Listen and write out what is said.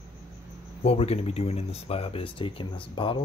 What we're going to be doing in this lab is taking this bottle.